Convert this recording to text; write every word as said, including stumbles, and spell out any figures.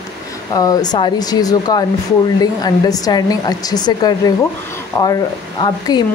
आ, सारी चीज़ों का अनफोल्डिंग, अंडरस्टैंडिंग अच्छे से कर रहे हो और आपके।